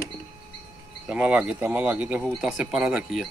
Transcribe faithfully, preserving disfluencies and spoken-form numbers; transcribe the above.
Essa malagueta, a malagueta eu vou botar separada aqui, ó.